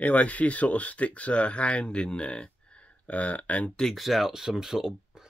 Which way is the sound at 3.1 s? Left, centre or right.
Left.